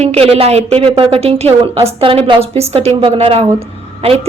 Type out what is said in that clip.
केलेलं आहे ते पेपर कटिंग ठेवून अस्तर आणि blouse piece cutting बघणार आहोत आणि.